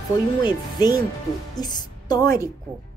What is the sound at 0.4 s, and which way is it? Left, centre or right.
A woman's voice, centre.